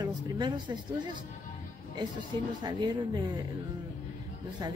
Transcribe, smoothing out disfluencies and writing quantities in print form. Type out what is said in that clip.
Los primeros estudios, esos sí nos salieron.